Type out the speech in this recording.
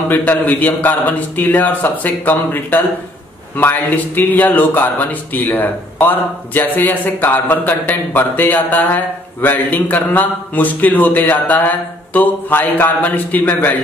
Brittle medium carbon steel है और सबसे कम brittle mild steel या low carbon steel है। और जैसे जैसे कार्बन कंटेंट बढ़ते जाता है वेल्डिंग करना मुश्किल होते जाता है। तो high carbon steel में वेल्डिंग।